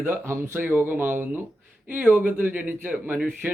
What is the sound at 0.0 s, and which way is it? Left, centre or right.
Speech, right.